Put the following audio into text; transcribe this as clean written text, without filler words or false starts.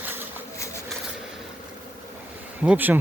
В общем,